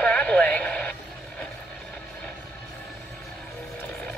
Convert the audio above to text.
Crab legs.